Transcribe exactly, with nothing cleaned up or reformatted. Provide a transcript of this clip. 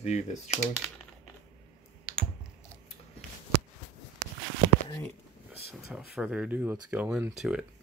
Review this drink. Alright, so without further ado, let's go into it.